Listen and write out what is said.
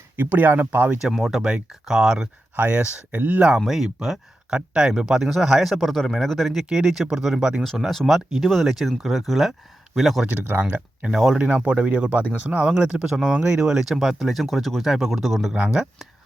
இப்படியான பாவிச்ச motor bike, car, Hiace எல்லாமே இப்போ கட்டாயம் இப்போ பார்த்தீங்கன்னா சொன்னால் ஹயஸை பொறுத்தவரைக்கும் எனக்கு தெரிஞ்சு கேடிஹெச்சை பொறுத்தவரைக்கும் பார்த்தீங்கன்னு சொன்னால் சுமார் 20 லட்சம் கீழே விலை குறைச்சிருக்கிறாங்க. என்ன ஆல்ரெடி நான் போட்ட வீடியோக்கள் பார்த்தீங்கன்னு சொன்னால் அவங்கள திருப்பி சொன்னவங்க 20 லட்சம் 10 லட்சம் குறைச்சி குறைச்சி தான் இப்போ கொடுத்து கொண்டிருக்கிறாங்க.